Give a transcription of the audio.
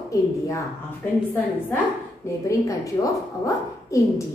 India. Afghanistan is the neighboring country of our India.